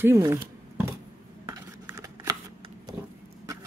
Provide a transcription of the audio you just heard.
Temu.